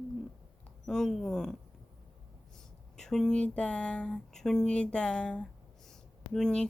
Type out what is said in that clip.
어구, 졸리다, 졸리다. 눈이.